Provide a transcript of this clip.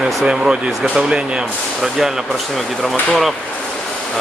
В своем роде изготовлением радиально-поршневых гидромоторов.